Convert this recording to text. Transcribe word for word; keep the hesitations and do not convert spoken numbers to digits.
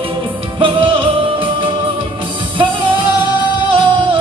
Oh, oh, oh.